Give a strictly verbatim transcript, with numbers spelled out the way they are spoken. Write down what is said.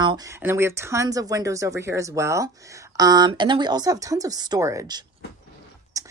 And then we have tons of windows over here as well. Um, and then we also have tons of storage.